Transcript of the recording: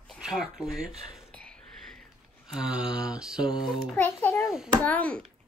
Chocolate. So Rum.